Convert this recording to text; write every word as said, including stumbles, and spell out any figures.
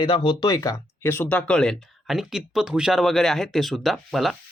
होतोय का हे सुद्धा कळेल आणि कितपत हुशार वगैरे आहे ते सुद्धा मला.